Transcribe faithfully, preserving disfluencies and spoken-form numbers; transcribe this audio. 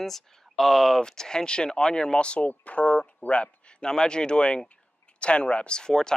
Of tension on your muscle per rep. Now imagine you're doing ten reps, four times.